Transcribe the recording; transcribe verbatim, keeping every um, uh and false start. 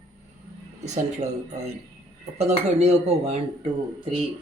Sunflower oil. ഇപ്പം നോക്കൂ, എണ്ണി നോക്കൂ. One, two, three.